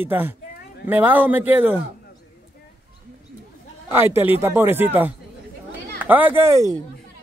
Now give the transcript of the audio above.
¿Me bajo o me quedo? Ay, Telita, pobrecita. Ok.